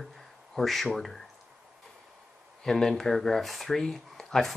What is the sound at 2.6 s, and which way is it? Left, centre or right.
Speech, centre.